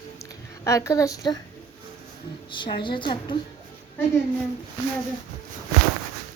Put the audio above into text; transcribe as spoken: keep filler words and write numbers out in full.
Arkadaşlar, şarja taktım. Hadi annem. Nerede?